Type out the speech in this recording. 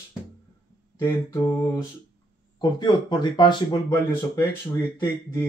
Then to compute for the possible values of x, we take the